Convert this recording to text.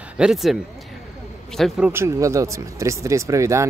Verice, šta bi poručili gledaocima? 331. dan.